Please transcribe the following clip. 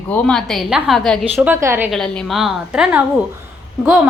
ಗೋಮಾತೆ ಇಲ್ಲ, ಹಾಗಾಗಿ ಶುಭ ಕಾರ್ಯಗಳಲ್ಲಿ ಮಾತ್ರ ನಾವು.